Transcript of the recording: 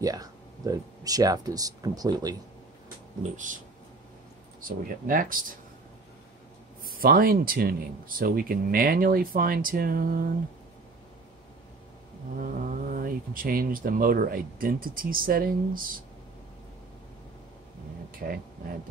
Yeah, the shaft is completely loose. So we hit next. Fine tuning. So we can manually fine tune. You can change the motor identity settings. Okay,